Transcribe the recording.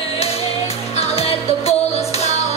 Але то була справа.